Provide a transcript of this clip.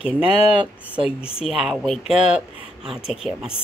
Waking up, so you see how I wake up, how I take care of myself.